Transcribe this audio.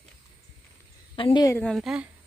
വണ്ടി വരുന്നുണ്ടേ.